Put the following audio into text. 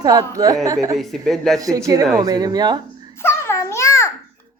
Tatlı. Ben bebeğisi, ben latte Şekerim o benim ya. Tamam ya.